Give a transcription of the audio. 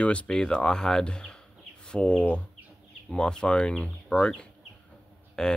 USB that I had for my phone broke, and